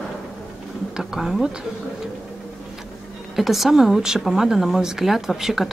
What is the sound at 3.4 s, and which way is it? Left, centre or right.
Speech, centre.